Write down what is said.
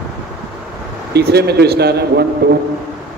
तीसरे में जो स्टार है 1 2।